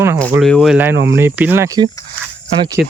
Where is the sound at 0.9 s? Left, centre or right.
Right.